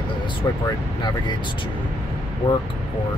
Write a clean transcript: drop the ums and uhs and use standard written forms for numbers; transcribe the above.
The swipe right navigates to work or